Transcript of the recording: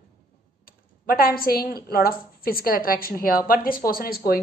But I'm seeing a lot of physical attraction here. But this person is going